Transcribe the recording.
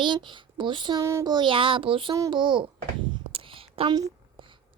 무승부야, 무승부.